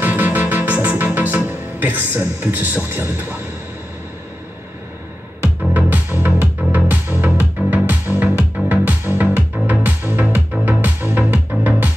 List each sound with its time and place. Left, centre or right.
0.0 s music: right
5.4 s music: right